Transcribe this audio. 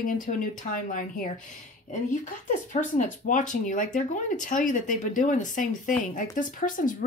Into a new timeline here. And you've got this person that's watching you. Like, they're going to tell you that they've been doing the same thing. Like, this person's